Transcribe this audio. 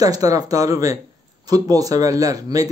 Beşiktaş taraftarı ve futbol severler, medya.